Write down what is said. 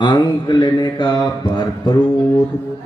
अंक लेने का भरपूर।